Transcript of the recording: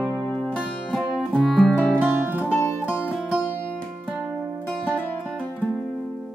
(no speech)